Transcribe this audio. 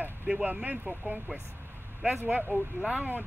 They were meant for conquest. That's why Lango,